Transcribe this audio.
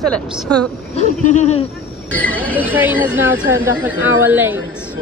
Phillips. The train has now turned up an hour late.